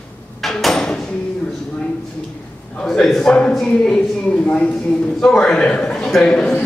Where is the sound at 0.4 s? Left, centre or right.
Centre.